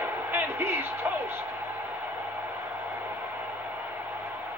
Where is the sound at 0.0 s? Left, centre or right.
Right.